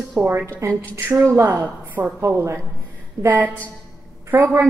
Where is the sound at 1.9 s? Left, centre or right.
Right.